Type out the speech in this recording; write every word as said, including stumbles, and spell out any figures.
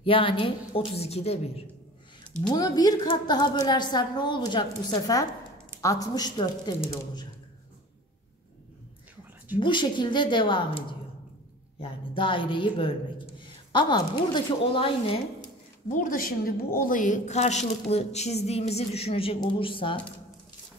Yani otuz ikide bir. Bunu bir kat daha bölersem ne olacak bu sefer? altmış dörtte bir olacak. Bu şekilde devam ediyor. Yani daireyi bölmek. Ama buradaki olay ne? Burada şimdi bu olayı karşılıklı çizdiğimizi düşünecek olursak.